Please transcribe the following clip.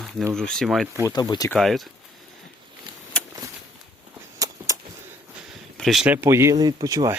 Вони вже всі мають пута, бо тікають. Прийшли, поїли, відпочивають.